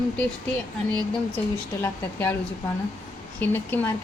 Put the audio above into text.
Tasty आणि एकदम चविष्ट लागतात ही आळूची पानं. ही नक्की मार्केट.